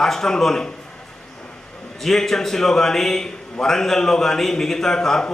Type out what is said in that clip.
రాష్ట్రంలోనే జిహెచ్ఎంసీలో కానీ, వరంగల్లో కానీ, మిగతా.